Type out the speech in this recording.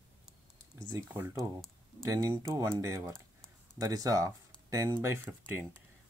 Is equal to 10 into 1 day work, that is of 10 by 15.